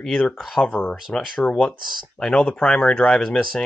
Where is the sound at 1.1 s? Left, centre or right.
Left.